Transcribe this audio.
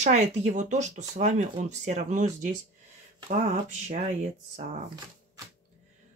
Его то, что с вами он все равно здесь пообщается.